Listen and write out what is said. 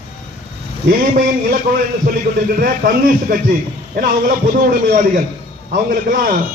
எளிமையின் இலக்கணம் என்று சொல்லிக் கொண்டிருக்கின்ற கம்யூனிஸ்ட் கட்சி. ஏன்னா அவங்களாம் பொது உடைமைவாதிகள், அவங்களுக்கெல்லாம்.